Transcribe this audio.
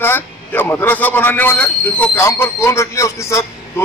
है क्या मदरसा बनाने वाले हैं? इनको काम पर कौन रख लिया उसके साथ?